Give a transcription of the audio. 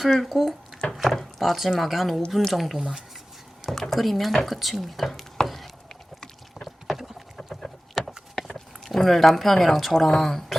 풀고 마지막에 한 5분 정도만 끓이면 끝입니다. 오늘 남편이랑 저랑.